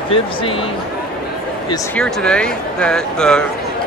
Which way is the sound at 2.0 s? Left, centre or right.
Centre.